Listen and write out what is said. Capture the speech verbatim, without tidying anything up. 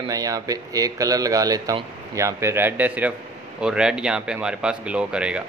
मैं यहाँ पे एक कलर लगा लेता हूँ, यहाँ पे रेड है सिर्फ, और रेड यहाँ पे हमारे पास ग्लो करेगा।